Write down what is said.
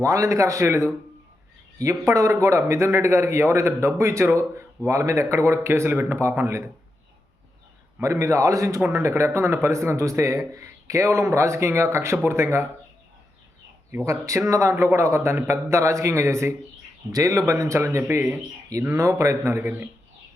వాళ్ళని ఎందుకు అరెస్ట్ చేయలేదు? ఇప్పటివరకు కూడా మిథున్ రెడ్డి గారికి ఎవరైతే డబ్బు ఇచ్చారో వాళ్ళ మీద ఎక్కడ కూడా కేసులు పెట్టిన పాపం లేదు. మరి మీరు ఆలోచించుకుంటుంటే ఇక్కడ ఎట్లుందంటే పరిస్థితిని చూస్తే కేవలం రాజకీయంగా కక్షపూరితంగా ఒక చిన్న దాంట్లో కూడా ఒక దాన్ని పెద్ద రాజకీయంగా చేసి జైల్లో బంధించాలని చెప్పి ఎన్నో ప్రయత్నాలు ఇవన్నీ.